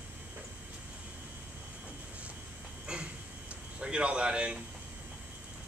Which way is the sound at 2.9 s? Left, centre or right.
Centre.